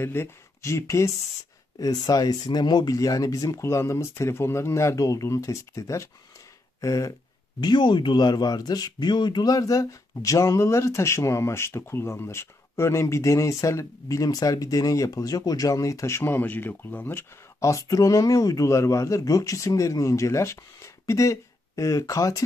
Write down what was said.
GPS sayesinde mobil, yani bizim kullandığımız telefonların nerede olduğunu tespit eder. Biyouydular vardır. Biyouydular da canlıları taşıma amaçlı kullanılır. Örneğin bir deneysel, bilimsel bir deney yapılacak. O canlıyı taşıma amacıyla kullanılır. Astronomi uyduları vardır. Gök cisimlerini inceler. Bir de katil